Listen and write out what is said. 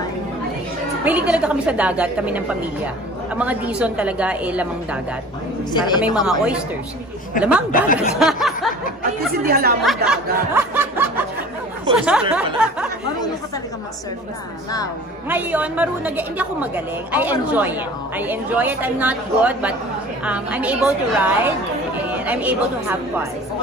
Mahilig talaga kami sa dagat, kami ng pamilya. Ang mga Dizon talaga eh lamang dagat. Para kami mga oysters. Lamang dagat. At least hindi halamang dagat. Oyster pala. Marunong ka talaga mag-surf na now. Ngayon, marunong, hindi ako magaling. I enjoy it. I enjoy it. I'm not good, but I'm able to ride and I'm able to have fun.